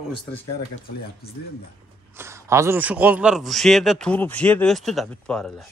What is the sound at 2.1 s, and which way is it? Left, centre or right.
A man's voice, centre.